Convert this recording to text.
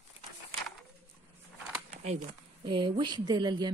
أيوة، وحدة لليمين.